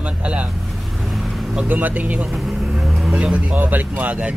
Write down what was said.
Samantala, pag dumating yung Balik ko dito. Oh, balik mo agad.